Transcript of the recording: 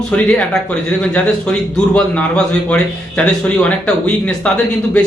শরীরে অ্যাটাক করে। দেখবেন যাদের শরীর দুর্বল, নার্ভাস হয়ে পড়ে, যাদের শরীর অনেকটা উইকনেস, তাদের কিন্তু বেশি।